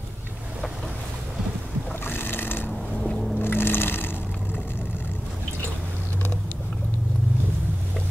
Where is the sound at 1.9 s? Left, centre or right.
Left.